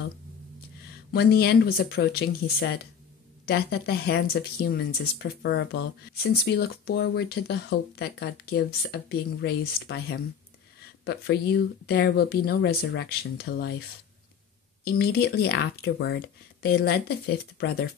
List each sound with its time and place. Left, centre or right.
1.1 s speech: left
14.9 s speech: left